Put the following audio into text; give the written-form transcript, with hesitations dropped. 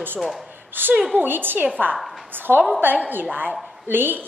说：是故一切法从本以来，离。